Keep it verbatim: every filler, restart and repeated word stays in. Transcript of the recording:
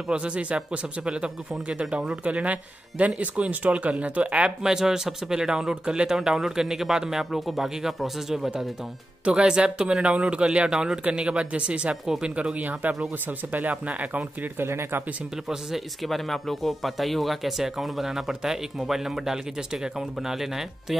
Process है। इस app को सबसे पहले तो आपके फ़ोन के अंदर डाउनलोड कर लेना है, then इसको इंस्टॉल कर लेना है। तो ऐप मैं जो है सबसे पहले डाउनलोड कर लेता हूँ। डाउनलोड करने के बाद मैं आप लोगों को बाकी का प्रोसेस जो है बता देता हूँ। तो गाइस ऐप तो मैंने डाउनलोड कर लिया। डाउनलोड करने के बाद जैसे इस ऐप को ओपन करोगे, यहाँ पे आप लोगों को सबसे पहले अपना अकाउंट क्रिएट कर लेना है। काफ़ी सिंपल प्रोसेस है, इसके बारे में आप लोगों को पता ही होगा कैसे अकाउंट बनाना पड़ता है। एक मोबाइल नंबर डाल के जस्ट एक अकाउंट बना लेना है। तो।